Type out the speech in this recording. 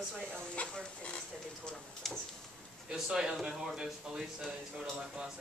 Soy el mejor tenista de toda la clase. Yo soy el mejor beisbolista de toda la clase.